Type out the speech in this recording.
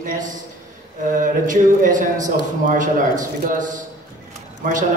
The true essence of martial arts, because martial